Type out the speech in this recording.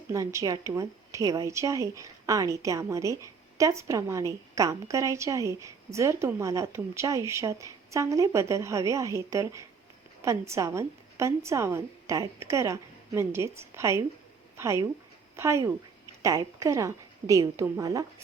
स्वप्नांची आठवण ठेवायची आहे आणि त्यामध्ये त्याचप्रमाणे काम करायचे आहे. जर तुम्हाला तुमच्या आयुष्यात चांगले बदल हवे आहे तर 5555 टाईप करा, म्हणजेच 555 टाईप करा. देव तुम्हाला.